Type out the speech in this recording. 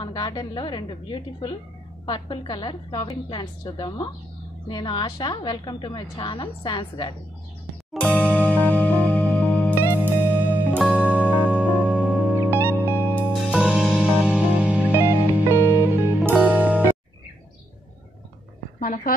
మన గార్డెన్లో రెండు beautiful purple colour flowering plants చూద్దాము. నేను Asha, welcome to my channel Sans garden. మన